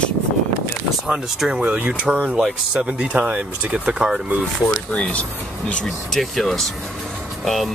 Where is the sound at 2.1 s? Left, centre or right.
Right.